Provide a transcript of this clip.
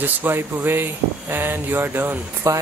Just swipe away and you are done.